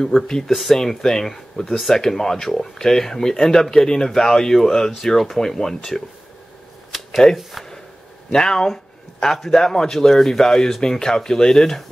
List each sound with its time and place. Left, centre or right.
0.5 s speech: centre
0.7 s speech: centre
6.9 s shuffling cards: centre
8.3 s speech: centre